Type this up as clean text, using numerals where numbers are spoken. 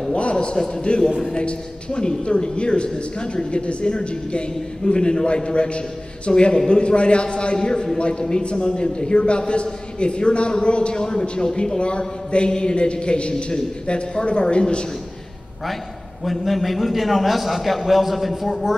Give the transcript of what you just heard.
A lot of stuff to do over the next 20, 30 years in this country to get this energy game moving in the right direction. So we have a booth right outside here if you'd like to meet some of them to hear about this. If you're not a royalty owner, but you know people are, they need an education too. That's part of our industry, right? When they moved in on us, I've got wells up in Fort Worth.